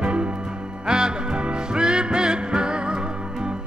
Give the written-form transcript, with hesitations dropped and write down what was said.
And see me through.